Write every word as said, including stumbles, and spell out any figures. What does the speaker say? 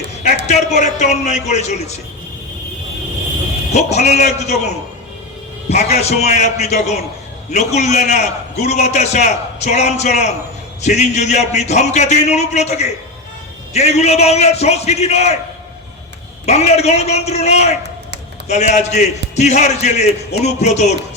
একটার পর একটা অন্যায় করে চলেছে। খুব ভালো লাগতো তখন ফাঁকা সময় আপনি তখন নকুলদানা, গুরু বাতাসা, চড়াম চড়াম। সেদিন যদি আপনি ধমকাতেন অনুব্রতকে যে এগুলো বাংলার সংস্কৃতি নয়, বাংলার গণতন্ত্র নয়, তাহলে আজকে তিহার জেলে অনুব্রতর।